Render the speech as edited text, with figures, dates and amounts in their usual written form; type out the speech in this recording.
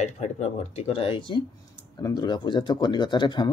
Light fight ପୁରା ଭର୍ତ୍ତି କରାହେଇଛି, କାରଣ ଦୁର୍ଗା ପୂଜା ତ କଲିକତାରେ ଫେମସ୍।